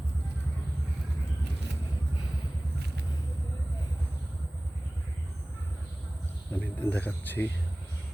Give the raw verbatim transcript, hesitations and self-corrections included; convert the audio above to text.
আমি দেখাচ্ছি।